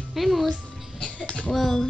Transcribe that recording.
My most, well,